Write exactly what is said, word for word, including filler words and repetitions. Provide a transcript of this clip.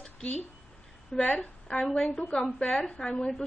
Key, where I am going to compare, I am going to